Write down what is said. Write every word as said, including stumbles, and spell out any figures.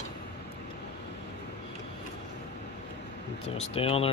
It's gonna stay on there.